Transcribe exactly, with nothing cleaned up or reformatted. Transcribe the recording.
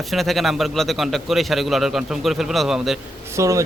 অপশনে থাকা নাম্বারগুলোতে কন্ট্যাক্ট করে এই শাড়িগুলো অর্ডার কনফার্ম করে ফেলবেন অথবা আমাদের শোরুমে।